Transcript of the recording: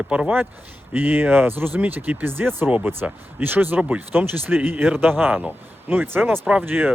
Порвати і зрозуміти, який піздець робиться, і щось зробити, в тому числі і Ердогану. Ну і це насправді.